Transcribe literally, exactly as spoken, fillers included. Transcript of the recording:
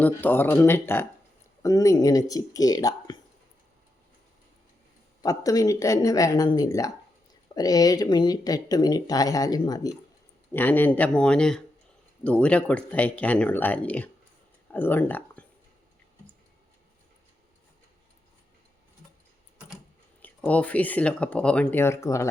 ഒന്ന് തുറന്നിട്ട് ഒന്നിങ്ങനെ ചിക്കിയിടാം. പത്ത് മിനിറ്റ് തന്നെ വേണമെന്നില്ല, ഒരു ഏഴ് മിനിറ്റ് എട്ട് മിനിറ്റ് ആയാലും മതി. ഞാൻ എന്റെ മോന് ദൂരെ കൊടുത്തയക്കാനുള്ളതല്ലേ, അതുകൊണ്ടാണ്. ഓഫീസിലൊക്കെ പോവേണ്ടിയവർക്ക് വളരെ.